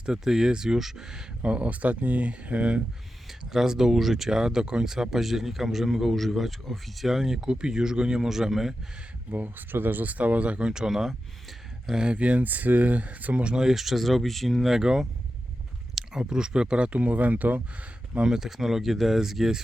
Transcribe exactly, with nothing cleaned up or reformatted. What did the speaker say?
Niestety jest już ostatni raz do użycia. Do końca października możemy go używać. Oficjalnie kupić już go nie możemy, bo sprzedaż została zakończona. Więc co można jeszcze zrobić innego? Oprócz preparatu Movento mamy technologię D S G.